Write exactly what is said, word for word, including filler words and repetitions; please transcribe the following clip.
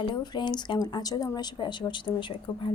Hello friends, কেমন আছো তোমরা সবাই? আশা করছি তোমরা সবাই খুব ভালো।